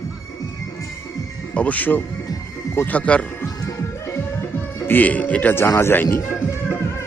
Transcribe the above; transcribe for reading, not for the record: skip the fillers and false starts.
অবশ্য কোথাকার বিয়ে এটা জানা যায়নি।